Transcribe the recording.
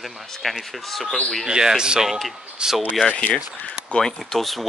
The mask and it feels super weird. Yeah, so we are here going into